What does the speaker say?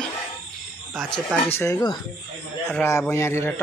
भात चाहिँ पाकिसकेको र अब यहाँनिर।